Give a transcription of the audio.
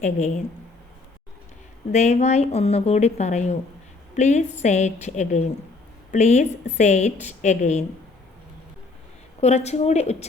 Again. ദയവായി ഒന്നുകൂടി പറയൂ. Please say it again. Please say it again. കുറച്ചുകൂടി.